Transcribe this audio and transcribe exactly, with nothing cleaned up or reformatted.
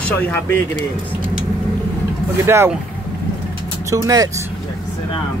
Show you how big it is. Look at that one. Two nets. Yeah, sit down.